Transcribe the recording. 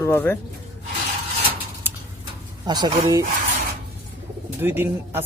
ভাবে। আশা করি 2 দিন।